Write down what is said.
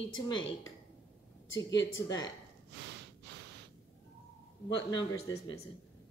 To make to get to that. What number is this missing?